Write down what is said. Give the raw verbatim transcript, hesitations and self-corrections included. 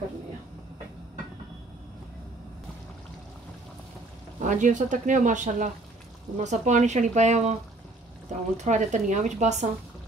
करने। हाँ जी, उस तकने माशाअल्लाह हून असां पानी शानी पाया वा, तो हून थोड़ा जिहा धनिया बिच पासां।